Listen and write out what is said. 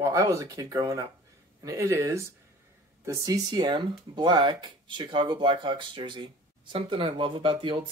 While I was a kid growing up, and it is the CCM Black Chicago Blackhawks jersey. Something I love about the old